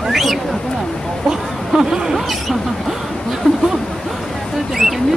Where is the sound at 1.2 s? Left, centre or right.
Centre.